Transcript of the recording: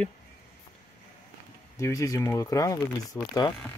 9-дюймовый экран выглядит вот так.